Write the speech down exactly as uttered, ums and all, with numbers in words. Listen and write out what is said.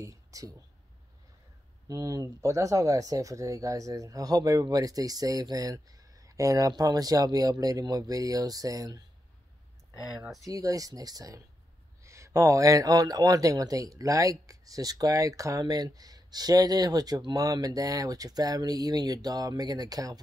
Too. Mm, but that's all I gotta say for today, guys. And I hope everybody stays safe, and, and I promise you I'll be uploading more videos, and, and I'll see you guys next time. Oh, and oh, one thing, one thing. Like, subscribe, comment, share this with your mom and dad, with your family, even your dog. Make an account for